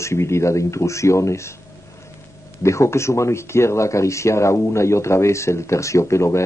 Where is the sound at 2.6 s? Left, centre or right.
Left.